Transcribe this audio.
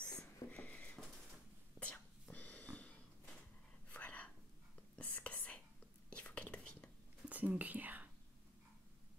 Tiens. Voilà ce que c'est. Il faut qu'elle devine. C'est une cuillère.